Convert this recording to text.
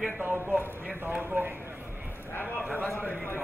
Pien tauko, pien tauko. Älä väsytä liikaa.